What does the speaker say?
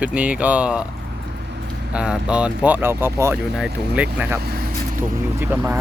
ชุดนี้ก็ ตอนเพาะเราก็เพาะอยู่ในถุงเล็กนะครับ ถุงอยู่ที่ประมาณ